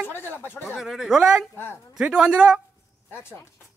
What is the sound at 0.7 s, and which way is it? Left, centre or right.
Speech, centre.